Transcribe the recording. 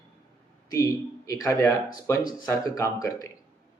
ती एखाद्या स्पंजसारखं काम करते.